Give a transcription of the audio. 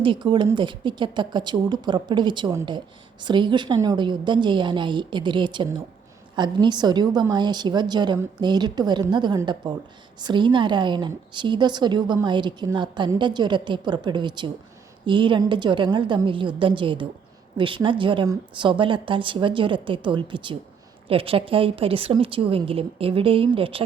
ദിക്കുകളും ദഹിപ്പിക്കത്തക്ക ചൂട് പുറപ്പെടുവിച്ചുകൊണ്ട് ശ്രീകൃഷ്ണനോട് യുദ്ധം ചെയ്യാനായി എതിരെ ചെന്നു. അഗ്നിസ്വരൂപമായ ശിവജ്വരം നേരിട്ട് വരുന്നത് കണ്ടപ്പോൾ ശ്രീനാരായണൻ ശീതസ്വരൂപമായിരിക്കുന്ന തന്റെ ജ്വരത്തെ പുറപ്പെടുവിച്ചു. ഈ രണ്ട് ജ്വരങ്ങൾ തമ്മിൽ യുദ്ധം ചെയ്തു. വിഷ്ണുജ്വരം സ്വബലത്താൽ ശിവജ്വരത്തെ തോൽപ്പിച്ചു. രക്ഷയ്ക്കായി പരിശ്രമിച്ചുവെങ്കിലും എവിടെയും രക്ഷ.